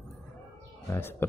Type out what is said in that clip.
Nah, seperti